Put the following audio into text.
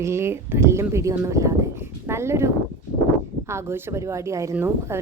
വലിയ തല്ലും പിടിയൊന്നുമില്ലാതെ നല്ലൊരു ആഘോഷ പരിപാടിയായിരുന്നു.